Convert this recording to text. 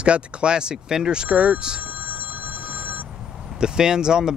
It's got the classic fender skirts, the fins on the